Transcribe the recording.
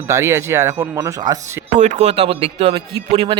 দাঁড়িয়ে আছে আর এখন মানুষ আসছে, ওয়েট করে তারপর দেখতে পাবে কি পরিমাণে।